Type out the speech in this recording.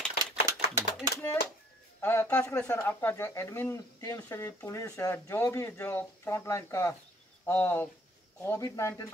इसलिए खास कर सर आपका जो एडमिन टीम से भी पुलिस है, जो भी जो फ्रंट लाइन का COVID-19।